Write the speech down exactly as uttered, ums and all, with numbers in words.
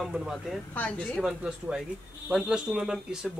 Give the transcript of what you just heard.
हम बनवाते हैं, हाँ जी। जिसके one plus two आएगी। One plus two में मैम इससे।